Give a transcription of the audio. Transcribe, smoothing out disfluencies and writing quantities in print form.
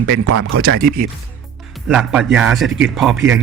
เป็นความเข้าใจที่ผิด หลักปรัชญาเศรษฐกิจพอเพียง